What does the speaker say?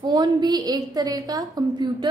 Phone भी एक तरह का कंप्यूटर।